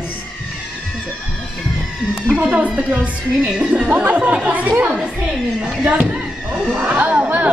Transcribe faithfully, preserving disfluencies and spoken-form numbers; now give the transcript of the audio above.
I thought that was the girl screaming. Oh, I thought it was too. The same, you know. Doesn't it? Oh wow. Oh wow.